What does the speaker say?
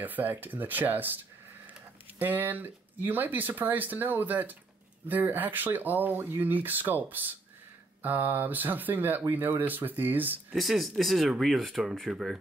Effect in the chest. And you might be surprised to know that they're actually all unique sculpts. Something that we noticed with these. This is a real stormtrooper.